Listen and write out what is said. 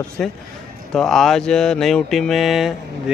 से। तो आज नई ऊटी में।